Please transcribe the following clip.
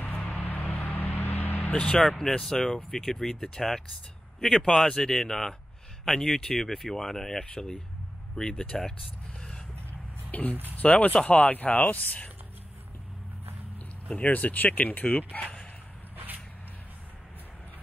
The sharpness, so if you could read the text. You could pause it in on YouTube if you want to actually read the text. So that was a hog house. And here's a chicken coop.